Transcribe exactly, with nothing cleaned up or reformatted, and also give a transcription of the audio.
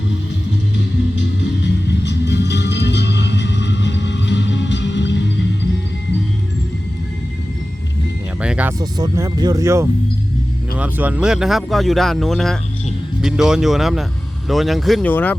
เนี่ยบรรยากาศสดๆนะครับเรียวๆ นี่ครับส่วนมืดนะครับก็อยู่ด้านนู้นนะฮะ บินโดรนอยู่นะครับนะโดรนยังขึ้นอยู่นะครับ